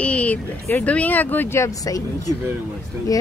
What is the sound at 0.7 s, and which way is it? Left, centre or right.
Speech, centre.